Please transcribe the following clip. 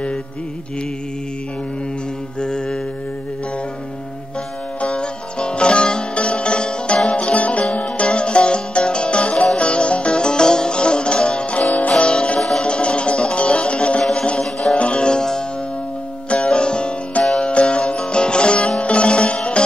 Dilinden.